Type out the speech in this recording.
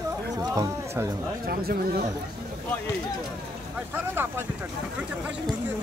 저 방 촬영. 잠시만요. 살은 다 빠졌잖아요. 그렇게 86.